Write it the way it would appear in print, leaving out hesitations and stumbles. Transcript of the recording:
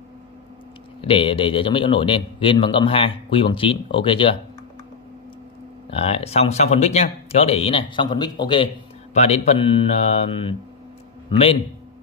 Để cho mic nó nổi lên, gain bằng âm 2, Q bằng 9, ok chưa? Đấy, xong sang phần mic nhá, các bác để ý này, xong phần mic ok. Và đến phần main.